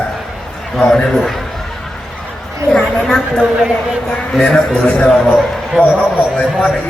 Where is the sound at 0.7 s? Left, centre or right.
Centre.